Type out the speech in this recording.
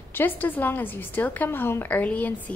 Just as long as you still come home early and see.